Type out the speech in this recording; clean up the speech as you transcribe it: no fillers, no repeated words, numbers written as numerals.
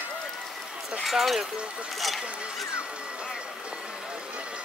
Sad šalio bilo to što.